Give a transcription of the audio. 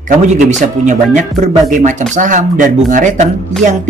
Kamu juga bisa punya banyak berbagai macam saham dan bunga return yang